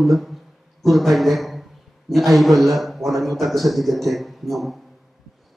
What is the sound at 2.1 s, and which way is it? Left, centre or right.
A man's voice, centre.